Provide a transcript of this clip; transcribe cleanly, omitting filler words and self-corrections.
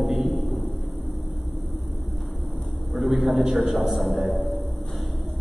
Be? Or do we come to church on Sunday?